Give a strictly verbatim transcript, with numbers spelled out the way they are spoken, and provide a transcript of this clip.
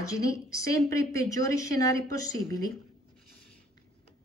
Immagini sempre i peggiori scenari possibili?